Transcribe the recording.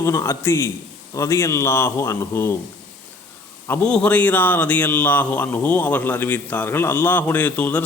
அத்தி ரதியல்லாஹு அன்ஹு. அபூ ஹுரைரா ரதியல்லாஹு அன்ஹு அவர்கள் அறிவித்தார்கள், அல்லாஹுடைய தூதர்.